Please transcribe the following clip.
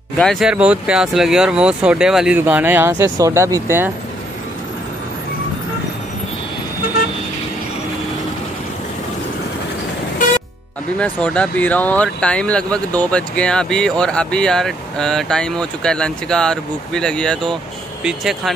Guys यार बहुत प्यास लगी और वो सोडे वाली दुकान है, यहाँ से सोडा पीते हैं। अभी मैं सोडा पी रहा हूँ और टाइम लगभग 2 बज गए हैं अभी। और अभी यार टाइम हो चुका है लंच का और भूख भी लगी है, तो पीछे खाने।